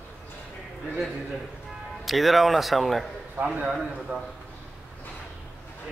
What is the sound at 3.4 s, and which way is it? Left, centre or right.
Speech, right.